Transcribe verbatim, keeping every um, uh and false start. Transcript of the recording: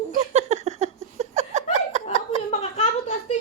Ay, ako yung makakabot. Asti.